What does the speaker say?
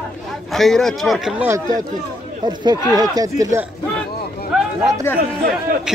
خيرات تبارك الله تاع الفاكهة تاع الدلاع.